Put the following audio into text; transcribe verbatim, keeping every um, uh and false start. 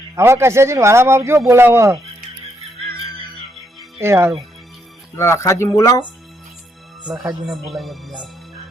હવે કશાજીને વાળામાં આવજો, બોલાવો. એ હારું. લખાજી બોલાવો. લખાજીને બોલાવી અભી.